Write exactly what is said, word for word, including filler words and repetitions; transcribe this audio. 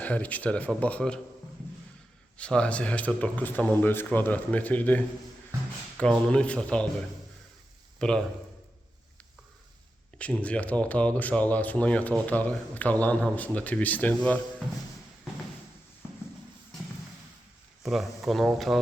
Hər iki tərəfə baxır. Sahəsi səksən doqquz tam onda üç kvadrat metrdir. Qanuni üç otaqdır. Bura ikinci yataq otağıdır. Uşaqlar üçün olan yataq otağı. Otaqların hamısında T V stand var. Bura qonaq otağı.